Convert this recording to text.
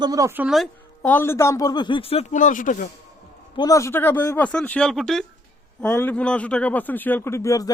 দামের অপশন নাই, অনলি দাম পড়বে ফিক্সড রেট 1500 টাকা। 1500 টাকা বেবি পাচ্ছেন শিয়ালকুটি, অনলি 1500 টাকা পাচ্ছেন শিয়ালকুটি। বিয়ার।